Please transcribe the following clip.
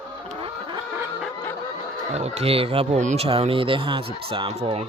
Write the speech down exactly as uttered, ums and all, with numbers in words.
โอเคครับผมเช้านี้ได้ ห้าสิบสาม ฟอง